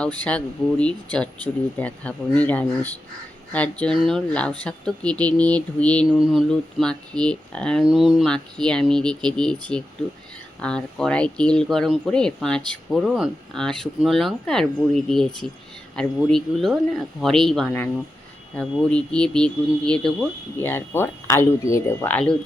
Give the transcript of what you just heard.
লাউ শাক বড়ির চচ্চড়ি দেখাবো, নিরামিষ। তার জন্য লাউ শাক তো কেটে নিয়ে ধুয়ে নুন হলুদ মাখিয়ে, নুন মাখিয়ে আমি রেখে দিয়েছি একটু। আর কড়াই তেল গরম করে 5 ফোড়ন আর শুকনো লঙ্কা আর বড়ি দিয়েছি। আর বড়িগুলো না ঘরেই বানানো। তা বড়ি দিয়ে বেগুন দিয়ে দেবো, দেওয়ার পর আলু দিয়ে দেবো। আলু।